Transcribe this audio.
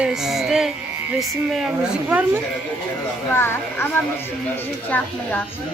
Sizde resim veya müzik var mı? Var ama biz müzik yapmıyoruz.